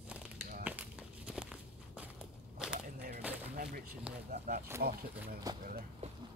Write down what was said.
Right. Put that in there a bit. Remember it's in there, that's hot at the moment, really.